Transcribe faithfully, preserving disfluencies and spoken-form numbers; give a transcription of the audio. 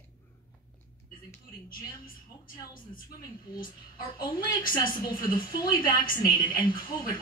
Including gyms, hotels, and swimming pools, are only accessible for the fully vaccinated and COVID.